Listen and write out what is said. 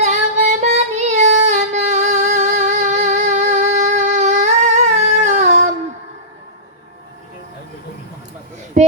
বানিয়া।